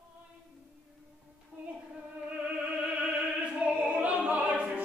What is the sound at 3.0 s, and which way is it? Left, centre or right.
Opera, centre.